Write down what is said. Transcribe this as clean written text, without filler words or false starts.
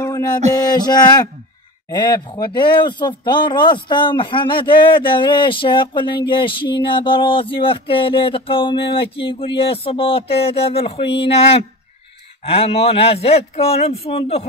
û nebêje. Ê bi Xwedê û siftan rast e Mihemedê Dewrêş e qulingê şîne berazî wextê lê diqewimê wekî guriyê sibatê devil xwîne. Eman ez ê dikarim sond bixwim.